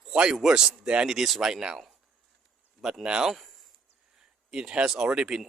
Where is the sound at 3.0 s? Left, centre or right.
Centre.